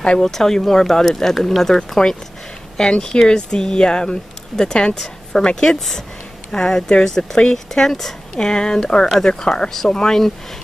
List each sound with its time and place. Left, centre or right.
0.2 s a woman's voice: centre